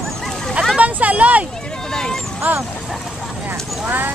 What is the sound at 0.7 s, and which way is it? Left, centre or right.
Vehicle, right.